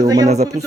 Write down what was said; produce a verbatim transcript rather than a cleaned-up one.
Мене запустили.